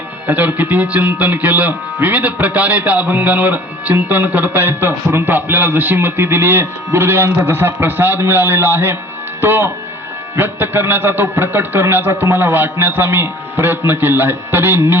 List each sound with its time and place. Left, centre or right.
0.3 s speech: right